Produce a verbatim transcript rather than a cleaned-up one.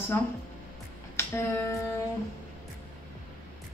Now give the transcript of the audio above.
Yy...